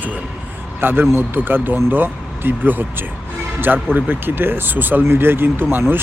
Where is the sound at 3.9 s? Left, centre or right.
Right.